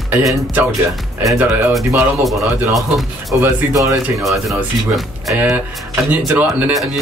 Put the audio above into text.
အရမ်းကြောက်တယ်အရမ်းကြောက်တယ်။ဒီမှာတော့မဟုတ်ပါတော့ကျွန်တော် overseas သွားတဲ့ချိန်တော့ကျွန်တော်စီးပွင့်အရင်အမြင့်ကျွန်တော်ကနည်းနည်းအမြင့်။